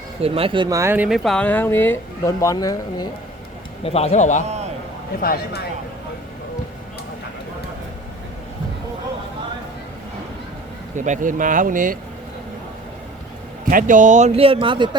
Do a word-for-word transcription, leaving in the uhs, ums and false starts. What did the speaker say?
คืนไม้คืนไม้ตรงนี้ไม่ฟาวล์นะฮะตรงนี้โดนบอลนะตรงนี้ ไม่ฟาวล์ใช่ป่าวะ ไม่ฟาวล์ คืนไปคืนมาครับตรงนี้ แคทโยนเรียกมาติด